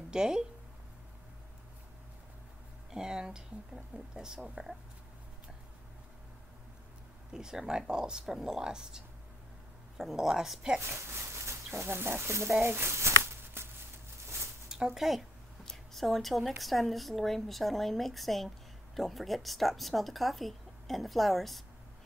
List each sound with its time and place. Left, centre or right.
0.1 s speech: centre
2.9 s speech: centre
7.3 s speech: centre
10.8 s speech: right
12.5 s a sound: right
15.0 s a woman's voice: centre